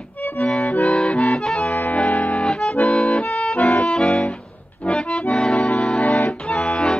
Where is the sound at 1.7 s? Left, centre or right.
Left.